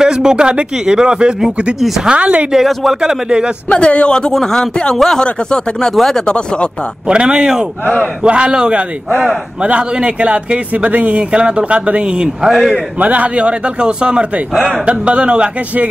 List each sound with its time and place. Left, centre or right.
0.0 s a man's voice: centre
2.5 s a man's voice: centre
3.0 s speech: centre
3.6 s speech: left; by 6.2 s centre
6.2 s speech: left
7.1 s a man's voice: centre
12.4 s speech: centre
13.0 s a man's voice: right